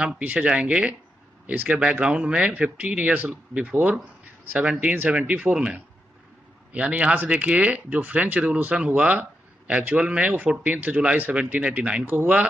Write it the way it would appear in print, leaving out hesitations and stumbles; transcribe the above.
हम पीछे जाएंगे इसके बैकग्राउंड में 15 इयर्स बिफोर 1774 में, यानी यहाँ से देखिए जो फ्रेंच रिवॉल्यूशन हुआ एक्चुअल में वो 14 जुलाई 1789 को हुआ।